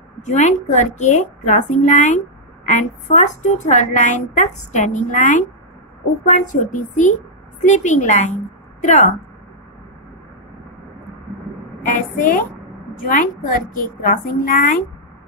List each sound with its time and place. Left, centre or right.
0.2 s a woman's voice: left
11.8 s a woman's voice: left